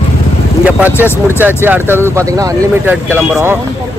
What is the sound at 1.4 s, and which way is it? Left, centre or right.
Speech, centre.